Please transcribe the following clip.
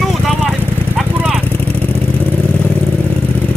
Ну, давай, аккуратно.